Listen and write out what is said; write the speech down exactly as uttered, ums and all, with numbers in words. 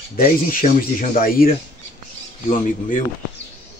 Dez enxames de jandaíra de um amigo meu.